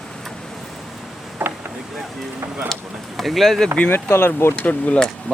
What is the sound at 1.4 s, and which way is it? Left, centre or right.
Boat, right.